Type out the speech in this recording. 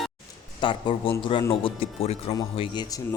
তারপর বন্ধুরা নবদ্বীপ পরিক্রমা হয়ে গিয়েছে।